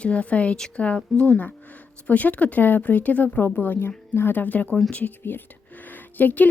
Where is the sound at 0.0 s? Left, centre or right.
Left.